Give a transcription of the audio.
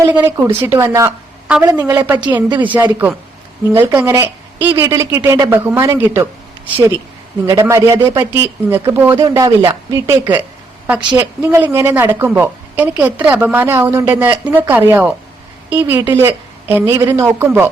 നിങ്ങളിങ്ങനെ കുടിച്ചിട്ട് വന്നാ അവള് നിങ്ങളെപ്പറ്റി എന്ത് വിചാരിക്കും? നിങ്ങൾക്കെങ്ങനെ ഈ വീട്ടിൽ കിട്ടേണ്ട ബഹുമാനം കിട്ടും? ശരി, നിങ്ങളുടെ മര്യാദയെ പറ്റി നിങ്ങൾക്ക് ബോധം ഉണ്ടാവില്ല, വിട്ടേക്ക്. പക്ഷെ നിങ്ങൾ ഇങ്ങനെ നടക്കുമ്പോ എനിക്ക് എത്ര അപമാനമാവുന്നുണ്ടെന്ന് നിങ്ങൾക്കറിയാവോ? ഈ വീട്ടില് എന്നെ ഇവര് നോക്കുമ്പോ.